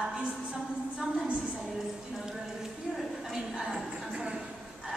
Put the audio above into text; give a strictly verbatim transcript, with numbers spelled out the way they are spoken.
It's some, sometimes it's a little, you know, you're a little fear. I mean, uh, I'm sorry.